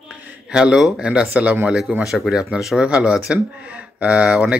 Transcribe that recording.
Hello and আসসালামু আলাইকুম। আশা করি আপনারা সবাই ভালো আছেন। অনেক।